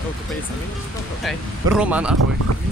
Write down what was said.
Go to pay some minutes. Hej, Roman, ahoj.